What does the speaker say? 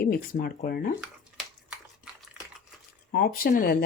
Mix ಮಾಡ್ಕೊಳ್ಳೋಣ. Optional ಅಲ್ಲ.